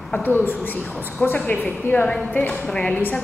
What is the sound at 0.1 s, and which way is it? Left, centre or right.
A woman's voice, left.